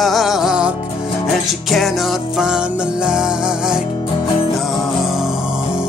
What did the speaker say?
And she cannot find the light. No.